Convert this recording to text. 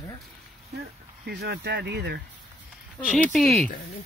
Yeah, he's not dead either. Sheepy!